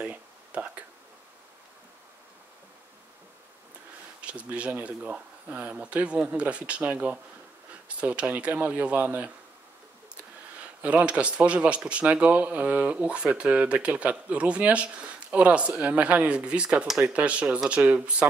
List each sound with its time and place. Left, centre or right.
0.0 s a sound: centre
4.2 s speech: centre
10.8 s speech: centre